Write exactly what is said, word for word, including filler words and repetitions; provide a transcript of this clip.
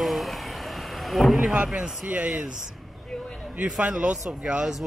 What really happens here is you find lots of girls.